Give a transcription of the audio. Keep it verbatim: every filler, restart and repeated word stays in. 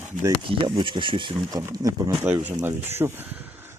Деякі яблучка, щось йому там, не пам'ятаю вже навіть що.